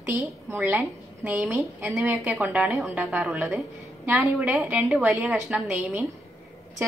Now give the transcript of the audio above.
തീ, മുള്ളൻ, നെയ്മീൻ എന്നിവയൊക്കെ കൊണ്ടാണ് ഉണ്ടാക്കാറുള്ളത്. ഞാനിവിടെ രണ്ട് വലിയ കഷ്ണം നെയ്മീൻ.